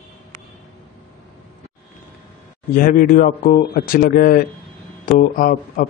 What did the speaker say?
यह वीडियो आपको अच्छी लगे तो आप।